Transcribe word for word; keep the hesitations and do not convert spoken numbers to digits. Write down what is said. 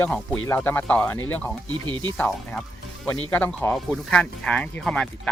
รื่องของปุ๋ยเราจะมาต่อในเรื่องของ อี พี ที่สองนะครับ วันนี้ก็ต้องขอขอบคุณทุกท่านอีกครั้งที่เข้ามาติดตาม